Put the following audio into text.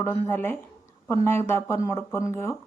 झाले. पुन्हा एकदा आपण मुडपून घेऊ.